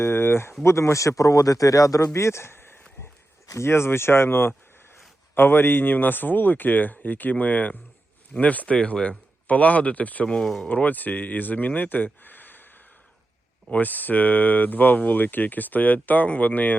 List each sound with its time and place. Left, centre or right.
0.0 s speech: left
0.6 s speech: left
2.1 s speech: left
3.4 s speech: left
10.4 s speech: centre
10.7 s speech: left